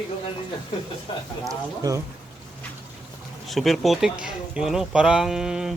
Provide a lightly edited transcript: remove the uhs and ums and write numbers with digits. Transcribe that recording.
Oh. Super putik. Yung ano, parang.